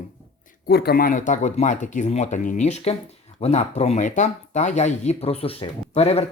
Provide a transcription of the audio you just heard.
Курка в мене отак от має такі змотані ніжки, вона промита, та я її просушив.